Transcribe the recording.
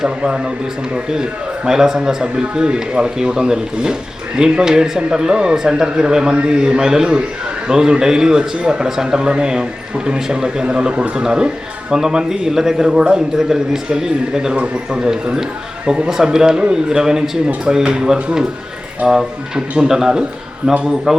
కలపాలన్న ఉద్దేశంతో మహిళా సంఘ సభ్యులకి వాళ్ళకి ఇవ్వడం జరుగుతుంది. దీంట్లో 7 సెంటర్లో సెంటర్కి 20 మంది మహిళలు రోజు డైలీ వచ్చి అక్కడ సెంటర్లోనే కుట్టు మిషన్ల కేంద్రంలో కుడుతున్నారు. కొంతమంది ఇళ్ళ దగ్గర కూడా ఇంటి దగ్గరికి తీసుకెళ్ళి ఇంటి దగ్గర కూడా కుట్టడం జరుగుతుంది. ఒక్కొక్క సభ్యురాలు 20 నుంచి 30 వరకు కుట్టుకుంటున్నారు. మాకు.